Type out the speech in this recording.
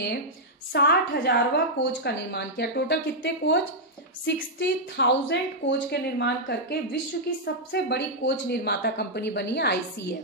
60,000वां coach का निर्माण किया। टोटल कितने कोच? 60,000 कोच के निर्माण करके विश्व की सबसे बड़ी कोच निर्माता कंपनी बनी है ICF।